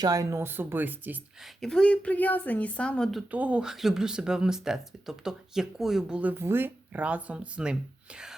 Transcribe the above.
Особистість. І ви прив'язані саме до того "люблю себе в мистецтві", тобто якою були ви разом з ним.